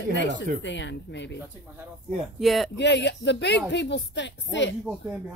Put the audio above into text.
They should stand, maybe. Should I take my hat off? Yeah. Yeah. Yeah. The big people sit. You gonna stand behind.